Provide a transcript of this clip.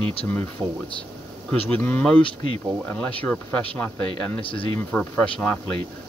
Need to move forwards. Because with most people, unless you're a professional athlete, and this is even for a professional athlete,